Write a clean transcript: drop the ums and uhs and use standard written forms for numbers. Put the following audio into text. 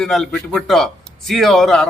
ಬಿಟ್ಬಿಟ್ಟು CEO ಅವರು.